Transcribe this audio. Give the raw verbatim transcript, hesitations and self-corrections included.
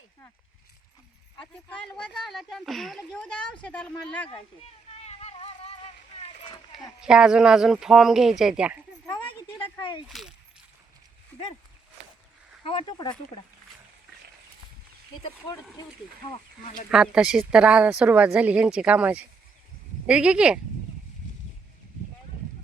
आता कालवा झाला त्यांचा, मला घेऊ द्या औषधाला, मला लागायचे. ह्या अजून अजून फॉर्म घ्यायच्या त्या. खावा की तिला खायची. धर, खावा तुकडा तुकडा. इथं फोड ठेवते, खावा मला. आताशीच तर आज सुरुवात झाली ह्यांची कामाची. हे घे की.